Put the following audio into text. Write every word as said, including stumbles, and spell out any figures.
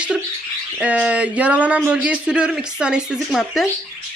E, yaralanan bölgeye sürüyorum. İkisi de anestezik madde.